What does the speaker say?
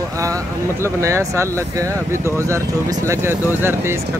मतलब नया साल लग गया, अभी 2024 लग गया, 2023।